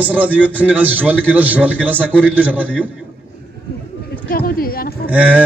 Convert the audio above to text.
الراديو تخني غاز جوال كيلا جوال كيلا ساكوري اللي الراديو.